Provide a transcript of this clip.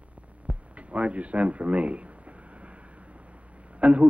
Why'd you send for me? And who